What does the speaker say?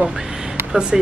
Precis.